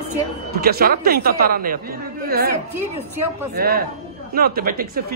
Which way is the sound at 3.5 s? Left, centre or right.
Right.